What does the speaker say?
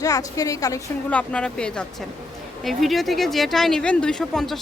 আজকের এই কালেকশনগুলো আপনারা পেয়ে যাচ্ছেন। এই ভিডিও থেকে যেটাই নেবেন 250।